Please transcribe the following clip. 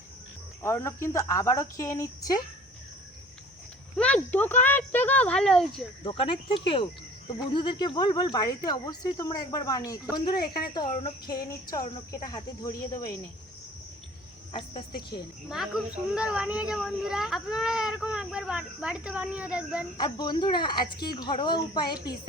অর্ণব কিন্তু আবারও খেয়ে নিচ্ছে। না, দোকানের থেকেও ভালো হয়েছে। দোকানের থেকেও। তো বন্ধুদেরকে বল, বল বাড়িতে অবশ্যই তোমরা একবার বানিয়ে খেও। বন্ধুরা, এখানে তো অর্ণব খেয়ে নিচ্ছে, অর্ণবকে এটা হাতে ধরিয়ে দেবো, এনে আস্তে আস্তে খেয়ে নে। মা খুব সুন্দর বানিয়েছে বন্ধুরা, আপনারা এরকম একবার বাড়িতে বানিয়ে দেখবেন। আর বন্ধুরা, আজকে এই ঘরোয়া উপায়ে পিৎজা।